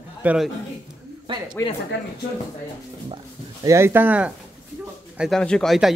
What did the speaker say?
Pero... Espere, voy a ir a sacar mis chonchos allá. Y ahí están los chicos, ahí está.